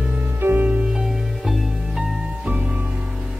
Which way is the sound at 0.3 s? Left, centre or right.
Right.